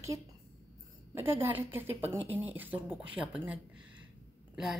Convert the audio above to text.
Nagagalit kasi pag iniistorbo ko siya pag.